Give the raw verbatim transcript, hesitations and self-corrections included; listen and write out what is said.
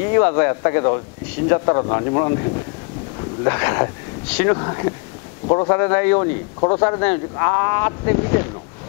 い技やったけど死んじゃったら何もなんない。だから死ぬ、殺されないように、殺されないように、あーって見てるの。